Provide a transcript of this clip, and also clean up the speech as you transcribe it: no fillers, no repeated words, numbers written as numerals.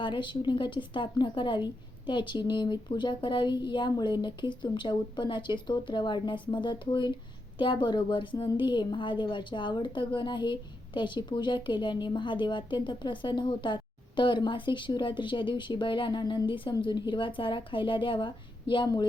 पारद शिवलिंगाची स्थापना करावी, त्याची नियमित पूजा करावी. यामुळे नक्कीच तुमच्या उत्पन्नाचे स्तोत्र वाढण्यास मदत होईल. त्याबरोबर नंदी हे महादेवाचे आवडतं गण आहे. त्याची पूजा केल्याने महादेव अत्यंत प्रसन्न होतात. तर मासिक शिवरात्रीच्या दिवशी बैलांना नंदी समजून हिरवा चारा खायला द्यावा. यामुळे.